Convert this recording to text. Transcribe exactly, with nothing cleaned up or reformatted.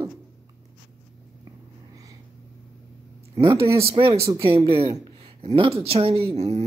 Not the Hispanics who came there. Not the Chinese.